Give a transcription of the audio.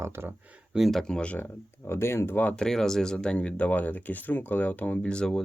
Він так може один, два, три рази за день віддавати такий струм, коли автомобіль заводиться.